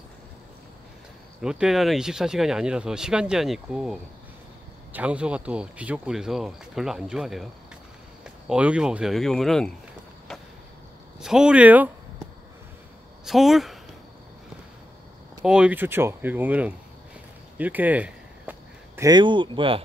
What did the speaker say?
롯데리아는 24시간이 아니라서 시간 제한이 있고 장소가 또 비좁고 그래서 별로 안 좋아해요. 여기 봐보세요. 여기 보면은 서울이에요? 서울? 여기 좋죠. 여기 보면은 이렇게 대우, 뭐야.